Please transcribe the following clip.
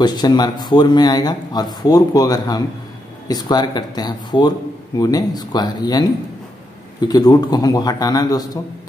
Question mark 4 में आएगा और 4 को अगर हम स्क्वायर करते हैं, 4 गुने स्क्वायर, यानी क्योंकि रूट को हमको हटाना है दोस्तों, तो।